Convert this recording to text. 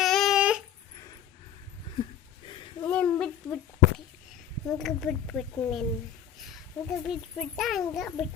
ನಾನು ಬಿಟ್ಬಿಟ್ಟೆ, ಹಂಗೆ ಬಿಟ್ಬಿಟ್ಟು, ನಾನು ಹಂಗೆ ಬಿಟ್ಬಿಟ್ಟೆ, ಹಂಗೆ.